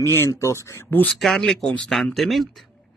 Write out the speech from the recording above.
Buscarle constantemente.